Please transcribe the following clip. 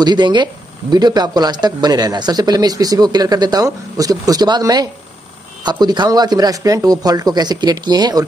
ही देंगे। वीडियो पे आपको लास्ट तक बने रहना है। सबसे पहले मैं इस पीसीबी को क्लियर कर देता हूँ, उसके बाद मैं आपको दिखाऊंगा कि मेरा स्टूडेंट वो फॉल्ट को कैसे क्रिएट किए हैं और।